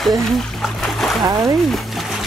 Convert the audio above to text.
Ah oui.